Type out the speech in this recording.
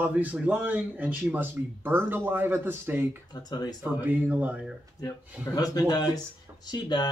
Obviously lying, and she must be burned alive at the stake. That's how they saw it. For being a liar. Yep. Her husband dies. She dies.